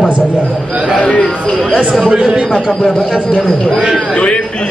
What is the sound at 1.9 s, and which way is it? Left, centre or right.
Speech, right.